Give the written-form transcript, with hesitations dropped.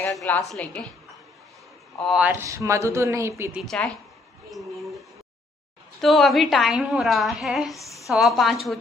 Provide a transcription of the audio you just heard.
Glass लेके, और मधु तो नहीं पीती चाय। तो अभी टाइम हो रहा है 5:15 हो।